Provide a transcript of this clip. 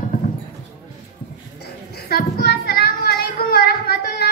सबको अस्सलाम वालेकुम।